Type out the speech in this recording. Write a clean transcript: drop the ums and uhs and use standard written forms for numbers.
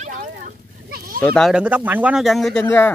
Từ từ đừng có tóc mạnh quá nó văng cái chân ra.